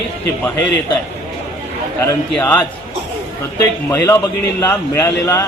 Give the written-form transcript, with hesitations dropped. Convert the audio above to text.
ते बाहेर येत आहे, कारण की आज प्रत्येक महिला भगिनींना मिळालेला.